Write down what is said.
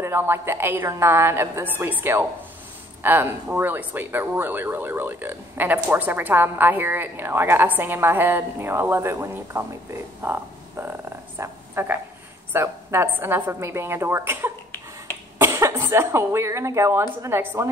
It on like the 8 or 9 of the sweet scale. Really sweet, but really, really, really good. And of course, every time I hear it, you know, I sing in my head, you know, I love it when you call me Big Papa. So, okay. So that's enough of me being a dork. So we're gonna go on to the next one.